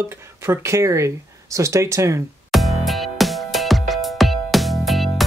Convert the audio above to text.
For carry. So stay tuned.